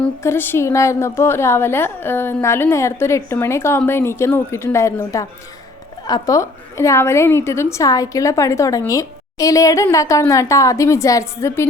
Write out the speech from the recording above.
ഭയങ്കര ക്ഷീണമായിരുന്നു. അപ്പോൾ രാവിലെ എന്നാലും നേരത്തെ ഒരു 8 മണിയൊക്കെ ആകുമ്പോൾ എണീക്കാൻ നോക്കിയിട്ടുണ്ടായിരുന്നു കേട്ടോ. അപ്പോൾ രാവിലെ എണീറ്റതും ചായക്കുള്ള പണി തുടങ്ങി. ഇലയട ഉണ്ടാക്കാമെന്നാട്ടോ ആദ്യം വിചാരിച്ചത്. പിന്നെ